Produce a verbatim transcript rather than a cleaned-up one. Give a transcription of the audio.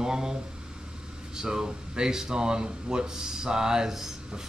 Normal. So based on what size the